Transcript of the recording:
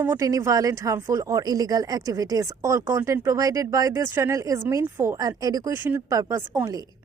Promote any violent, harmful, or illegal activities. All content provided by this channel is meant for an educational purpose only.